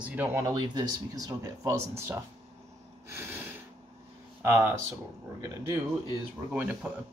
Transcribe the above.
You don't want to leave this because it'll get fuzz and stuff. So what we're going to do is we're going to put a